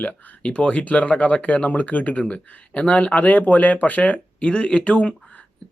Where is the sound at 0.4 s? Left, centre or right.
Left.